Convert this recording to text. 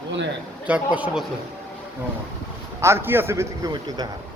400-500 বছর। ও। আর কি আছে ব্যতিক্রম একটু দেখা।